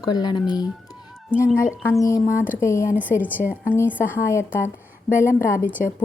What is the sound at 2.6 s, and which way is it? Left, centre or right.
A woman's voice, centre.